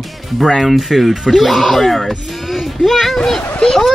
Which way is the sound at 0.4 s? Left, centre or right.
Centre.